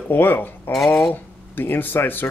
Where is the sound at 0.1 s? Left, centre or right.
Left.